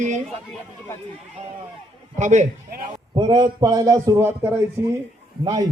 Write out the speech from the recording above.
थांबे, परत पळायला सुरुवात करायची नाही.